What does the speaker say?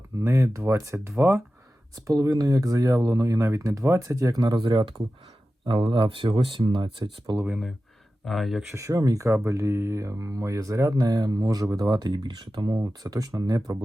Не 22,5, як заявлено, і навіть не 20, як на розрядку, а всього 17,5. А якщо що, мій кабель і моє зарядне може видавати і більше, тому це точно не проблема.